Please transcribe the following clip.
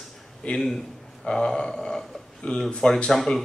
In, for example,